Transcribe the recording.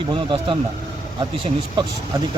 बनवत असताना अतिशय निष्पक्ष अधिकारी.